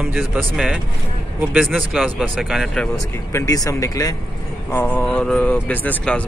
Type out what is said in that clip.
हम जिस बस में हैं वो बिज़नेस क्लास बस है कायनात ट्रैवल्स की। पिंडी से हम निकले और बिज़नेस क्लास।